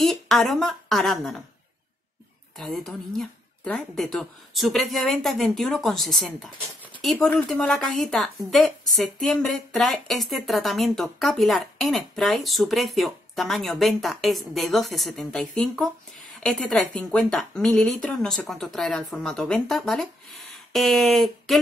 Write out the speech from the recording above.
Y aroma arándano. Trae de todo, niña. Trae de todo. Su precio de venta es 21,60. Y por último, la cajita de septiembre trae este tratamiento capilar en spray. Su precio, tamaño venta, es de 12,75. Este trae 50 mililitros, no sé cuánto traerá el formato venta, ¿vale? ¿Qué es